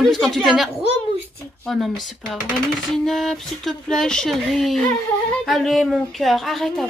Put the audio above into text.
En plus, quand tu t'énerves. Gros moustique. Oh non, mais c'est pas vrai, mais Zineb, s'il te plaît, chérie. Allez, mon cœur, arrête.